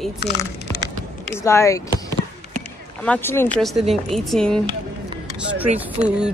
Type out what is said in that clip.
Eating. It's like I'm actually interested in eating street food.